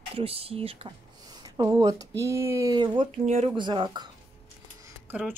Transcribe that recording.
Трусишка. Вот, и вот у меня рюкзак. Короче,